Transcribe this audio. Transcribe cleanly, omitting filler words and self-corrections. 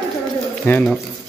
Neno.